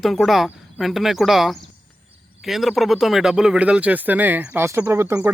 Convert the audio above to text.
కూడా వెంటనే కూడా కేంద్ర ప్రభుత్వం ఈ డబ్బులు విడుదల చేస్తేనే రాష్ట్ర ప్రభుత్వం కూడా.